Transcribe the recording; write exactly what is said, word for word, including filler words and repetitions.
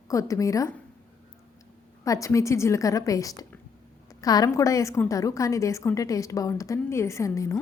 కొత్తిమీర, పచ్చిమిర్చి, జీలకర్ర పేస్ట్. కారం కూడా వేసుకుంటారు, కానీ ఇది వేసుకుంటే టేస్ట్ బాగుంటుందని వేసాను నేను.